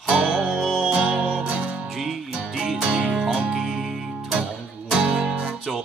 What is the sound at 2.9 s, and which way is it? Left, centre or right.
Music, right.